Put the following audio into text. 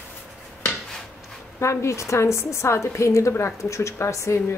Ben bir iki tanesini sade peynirli bıraktım. Çocuklar sevmiyor.